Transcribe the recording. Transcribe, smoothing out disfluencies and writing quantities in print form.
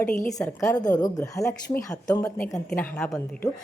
But ಇಲ್ಲಿ ಸರ್ಕಾರದವರು ಗೃಹಲಕ್ಷ್ಮಿ 19ನೇ ಕಂತಿನ ಹಣ ಬಂದುಬಿಟ್ಟು.